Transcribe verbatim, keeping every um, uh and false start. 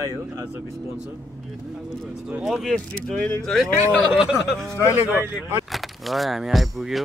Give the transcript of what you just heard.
हो आजको sponsor. Obviously जहिले। ल, हामी आइपुग्यो।